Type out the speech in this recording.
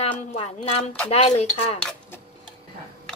ำหวานนำได้เลยค่ะ